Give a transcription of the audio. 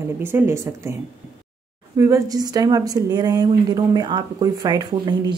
पहले भी इसे ले सकते हैं। व्यूअर्स, जिस टाइम आप इसे ले रहे हैं उन दिनों में आप कोई फ्राइड फूड नहीं लीजिए।